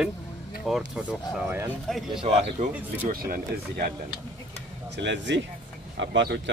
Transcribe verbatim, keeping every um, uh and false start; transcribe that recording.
ኦርቶዶክሳውያን የተዋህዶ ልጆች ነን እዚህ ያለን። ስለዚህ አባቶች።